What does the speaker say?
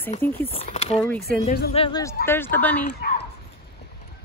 I think he's 4 weeks in. There's the bunny.